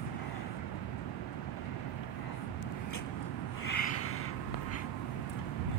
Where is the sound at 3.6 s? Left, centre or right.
Left.